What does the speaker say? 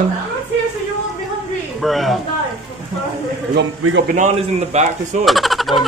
Fruits here so you won't be hungry. Bruh. You won't die. We got bananas in the back for sorted.